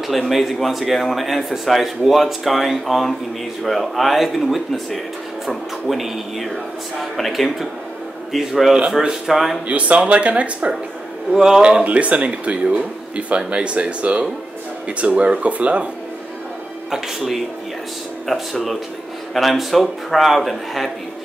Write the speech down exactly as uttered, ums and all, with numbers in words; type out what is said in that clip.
Amazing. Once again, I want to emphasize what's going on in Israel. I've been witnessing it from twenty years. When I came to Israel Yeah. first time, You sound like an expert. Well, And listening to you, if I may say so, it's a work of love. Actually, yes, absolutely. And I'm so proud and happy.